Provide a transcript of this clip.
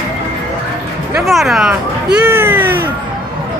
Nevada! Yeah!